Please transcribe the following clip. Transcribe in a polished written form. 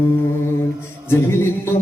ജഹിലിന്നു.